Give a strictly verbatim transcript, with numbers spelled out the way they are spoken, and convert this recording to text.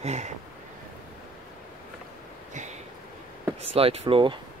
Slight flaw.